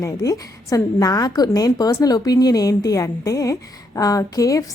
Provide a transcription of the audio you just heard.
అనేది. సో నేను personal opinion ఏంటి అంటే KFC.